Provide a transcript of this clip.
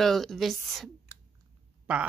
So this box.